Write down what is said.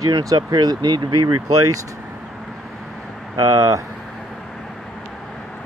Units up here that need to be replaced.